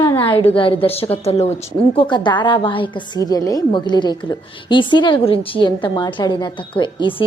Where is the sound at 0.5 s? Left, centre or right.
Left.